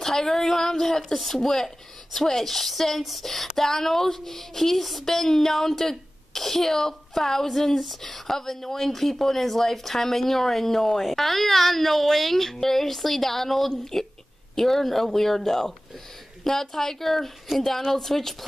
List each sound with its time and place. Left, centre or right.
0.0 s a woman's voice: centre
3.0 s speech: centre
3.5 s a woman's voice: centre